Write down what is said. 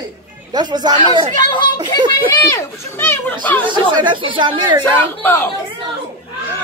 That's for Zamir. She got a whole cake right here. What you mean? What She said that's for Zamir, y'all. Talking about?